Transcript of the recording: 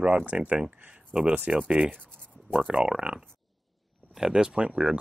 Rod, same thing, a little bit of CLP, work it all around. At this point, we are